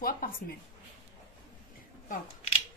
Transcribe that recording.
Fois par semaine. Donc.